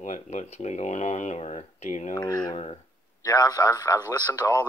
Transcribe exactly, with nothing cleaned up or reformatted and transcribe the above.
What, what's been going on, or do you know, or? Yeah, I've I've, I've listened to all.